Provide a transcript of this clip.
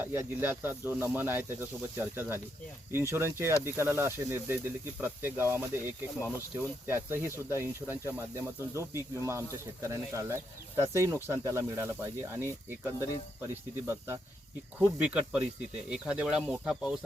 या जिल्ह्याचा जो नमन आहे त्याच्यासोबत चर्चा झाली. इन्शुरन्सच्या अधिकाऱ्याला असे निर्देश दिले की प्रत्येक गावामध्ये एक एक माणूस ठेवून त्याचंही सुद्धा इन्शुरन्सच्या माध्यमातून जो पीक विमा आमच्या शेतकऱ्यांनी काढला आहे त्याचंही नुकसान त्याला मिळालं पाहिजे. आणि एकंदरीत परिस्थिती बघता ही खूप बिकट परिस्थिती आहे. एखाद्या वेळा मोठा पाऊस.